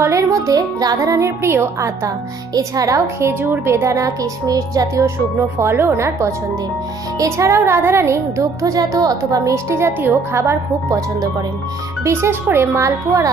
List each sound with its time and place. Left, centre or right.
0.0 s music: right
2.5 s music: right
3.8 s speech: right
5.4 s music: right
12.0 s music: right